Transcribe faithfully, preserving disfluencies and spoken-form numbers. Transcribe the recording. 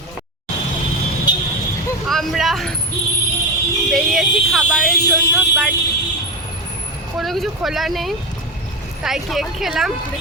আমরা বেরিয়েছি খাবারের জন্য, বাট কোনো কিছু খোলা নেই, তাই কেক খেলাম।